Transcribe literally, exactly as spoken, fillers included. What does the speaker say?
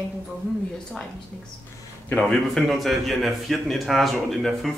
Denken so, hm, hier ist doch eigentlich nichts. Genau, wir befinden uns ja hier in der vierten Etage und in der fünften.